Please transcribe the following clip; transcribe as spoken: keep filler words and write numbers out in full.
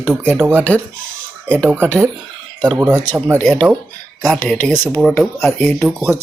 এটাও কাঠের, এটাও কাঠের, তারপরে হচ্ছে আপনার এটাও কাঠের, ঠিক আছে, পুরোটাও। আর এইটুকু হচ্ছে।